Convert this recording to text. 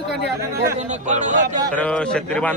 बरोबर. तर शेतकरी बांधव.